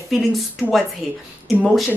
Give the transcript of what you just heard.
Feelings towards her, emotions.